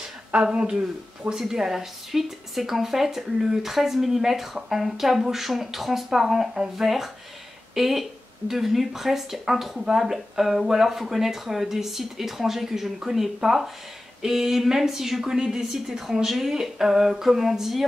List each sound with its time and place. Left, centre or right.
0.3 s speech: right; by 17.8 s centre